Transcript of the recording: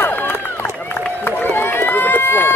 It was a bit slow.